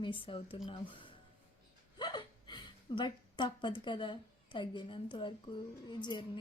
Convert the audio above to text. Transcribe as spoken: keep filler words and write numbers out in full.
Miss అవుతున్నాము. But తప్పదు కదా, తగ్గినంత వరకు జర్నీ.